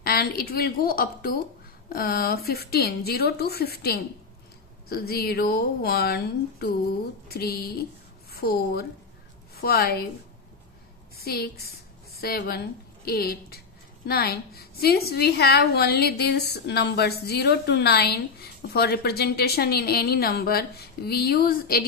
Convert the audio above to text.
And it will go up to 15, 0 to 15. So 0, 1, 2, 3, 4, 5, 6, 7, 8, 9. Since we have only these numbers 0 to 9 for representation in any number, we use